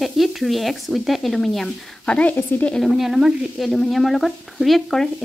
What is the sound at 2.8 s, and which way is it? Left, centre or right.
Speech, centre.